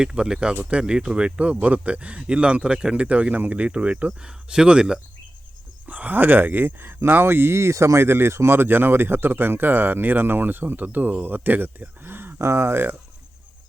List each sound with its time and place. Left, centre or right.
0.0 s speech: centre
0.5 s speech: right
0.8 s speech: centre
5.9 s speech: right